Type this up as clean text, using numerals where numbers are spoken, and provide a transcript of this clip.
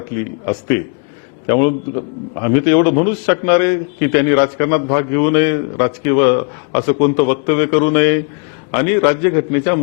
असते. त्यामुळे आम्ही तर एवढं म्हणूच शकणार आहे की त्यांनी राजकारणात भाग घेऊ नये, राजकीय असं कोणतं वक्तव्य करू नये आणि राज्यघटनेच्या.